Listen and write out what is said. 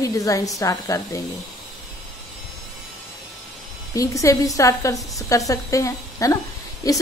ही design start कर देंगे। Pink से भी स्टार्ट कर सकते हैं, है ना। इस।